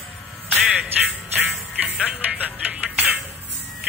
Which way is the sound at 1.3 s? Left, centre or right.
Right.